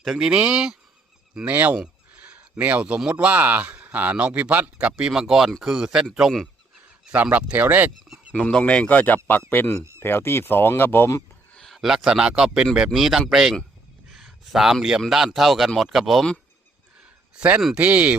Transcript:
ถึงทีนี้ แนวสมมุติว่าน้องพิพัฒน์กับปีมังกรคือเส้นตรง สำหรับแถวแรกหนุ่มทองแดงก็จะปักเป็นแถวที่สองครับผม ลักษณะก็เป็นแบบนี้ทั้งแปลง สามเหลี่ยมด้านเท่ากันหมดครับผม เส้นที่